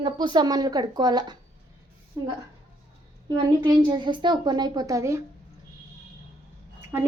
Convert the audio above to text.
ఇంకా పూజ సామాన్లు కడుక్కోవాలా. ఇంకా ఇవన్నీ క్లీన్ చేసేస్తే ఒక పని అయిపోతుంది. అన్నీ.